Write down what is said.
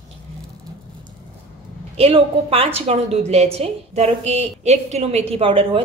એ લોકો 5 ગણું દૂધ લે છે. ધારો કે 1 કિલો મેથી પાવડર હોય.